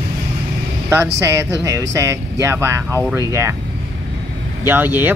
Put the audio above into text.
Tên xe, thương hiệu xe Java Auriga. Do dĩa.